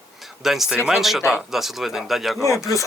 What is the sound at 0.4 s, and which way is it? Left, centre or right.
Speech, centre.